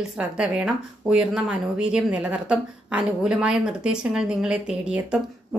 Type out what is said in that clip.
ശ്രദ്ധ വേണം. ഉയർന്ന മനോവീര്യം നിലനിർത്തും. അനുകൂലമായ നിർദ്ദേശങ്ങൾ നിങ്ങളെ തേടിയെത്തും.